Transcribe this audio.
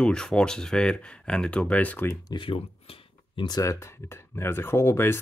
Huge forces there, and it will basically, if you insert it near the hole, basically.